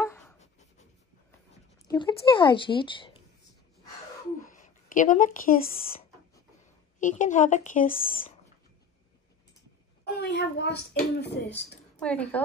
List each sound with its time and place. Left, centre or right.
0.0 s writing: centre
1.9 s speech: centre
4.5 s a sound: left
7.0 s speech: left
10.1 s speech: left
12.0 s speech: centre